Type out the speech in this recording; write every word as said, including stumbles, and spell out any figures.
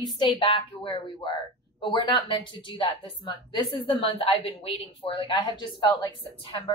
We stay back where we were, but we're not meant to do that this month. This is the month I've been waiting for. Like, I have just felt like September.